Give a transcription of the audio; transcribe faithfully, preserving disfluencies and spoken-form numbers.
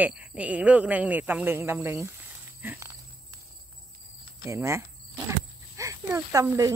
นี่อีกลูกหนึ่งนี่ตำลึงตำลึง เห็นไหม ลูกตำลึง